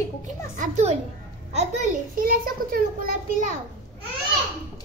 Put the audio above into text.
Abduli, Abduli, sile siku tulikula pilau.